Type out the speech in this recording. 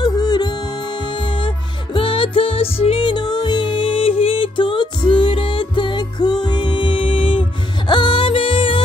降れ、私のいい人連れてこい。雨。